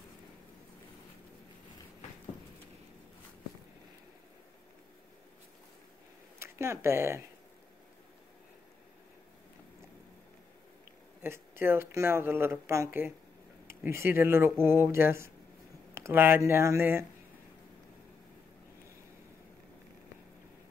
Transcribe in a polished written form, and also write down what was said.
It's not bad. It still smells a little funky. You see the little oil just gliding down there?